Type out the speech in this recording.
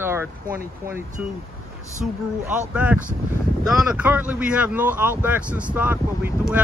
Our 2022 Subaru Outbacks. Donna, currently we have no Outbacks in stock, but we do have.